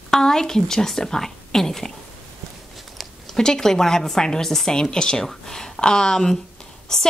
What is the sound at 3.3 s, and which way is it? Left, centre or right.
A woman's voice, centre.